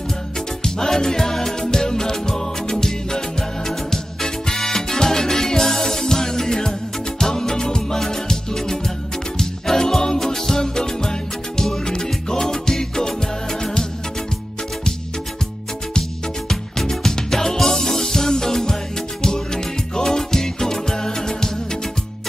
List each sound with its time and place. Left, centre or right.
0.7 s music: centre
15.9 s music: centre